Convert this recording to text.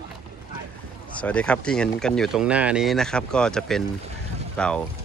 สวัสดีครับที่เห็นกันอยู่ตรงหน้านี้นะครับ ก็จะเป็น เหล่า